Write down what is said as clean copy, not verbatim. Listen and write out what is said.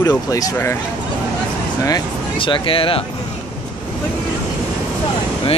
Place for her. All right, check that out.